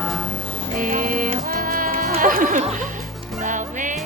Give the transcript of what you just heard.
네, 와. 그다음에.